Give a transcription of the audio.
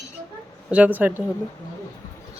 যাতে সাইডটা হবে।